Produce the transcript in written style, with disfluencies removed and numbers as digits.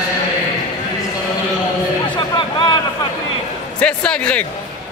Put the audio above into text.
Puxa pra guarda, Patrick. C'est ça, Greg.